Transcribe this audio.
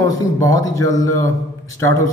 Counselling बहुत ही जल्द start हो।